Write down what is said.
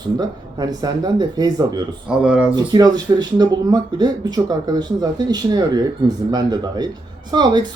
Hani senden de feyz alıyoruz. Allah razı olsun. Fikir alışverişinde bulunmak bile birçok arkadaşın zaten işine yarıyor. Hepimizin, ben de dahil. Sağ ol, eksik.